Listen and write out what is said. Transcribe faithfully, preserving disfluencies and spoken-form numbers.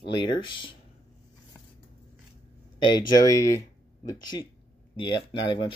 Leaders. A Joey Lucci. Yep, not even gonna.